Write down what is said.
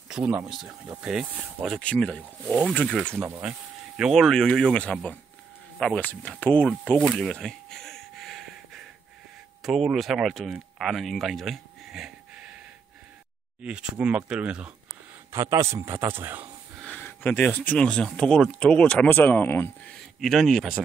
죽은 나무 있어요. 옆에 아주 깁니다. 이거 엄청 길어요. 죽은 나무. 이걸로 이용해서 한번 따보겠습니다. 도구를 이용해서. 도구를 사용할 줄 아는 인간이죠. 이 죽은 막대를 이용해서 다 땄습니다. 다 땄어요. 그런데 죽은 것은 도구를 잘못 사용하면 이런 일이 발생.